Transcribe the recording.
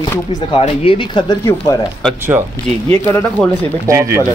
To piece दिखा रहे हैं, ये भी खद्दर के ऊपर है। अच्छा। जी, ये कलर ना खोलने से पॉप कलर।